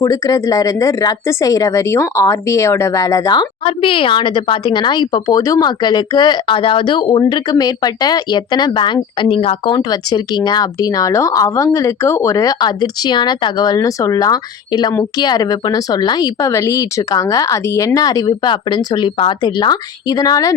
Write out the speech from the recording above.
கொடுக்கறதுல இருந்து ரத்து செய்கிற வரையும் ஆர்பிஐயோட வேலை தான். ஆர்பிஐ ஆனது பார்த்தீங்கன்னா இப்போ பொதுமக்களுக்கு, அதாவது ஒன்றுக்கு மேற்பட்ட எத்தனை பேங்க் நீங்கள் அக்கௌண்ட் வச்சுருக்கீங்க அப்படின்னாலும் அவங்களுக்கு ஒரு அதிர்ச்சியான தகவல்னு சொல்லலாம், இல்லை முக்கிய அறிவிப்புன்னு சொல்லலாம். இப்போ வெளியிட்டிருக்காங்க. அது என்ன அறிவிப்பு அப்படின்னு சொல்லி பார்த்துடலாம். இதனால்.